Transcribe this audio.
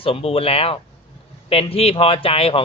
สมบูรณ์แล้ว เป็นที่พอใจของ